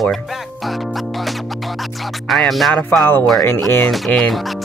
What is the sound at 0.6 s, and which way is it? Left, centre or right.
Music, centre.